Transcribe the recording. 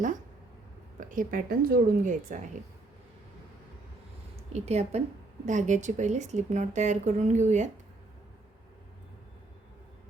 हे पॅटर्न जोडून घ्यायचं आहे. इथे आपण धाग्याची पहिले स्लिप not तयार करून घेऊयात.